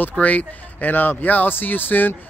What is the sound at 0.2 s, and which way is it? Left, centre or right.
Speech, left.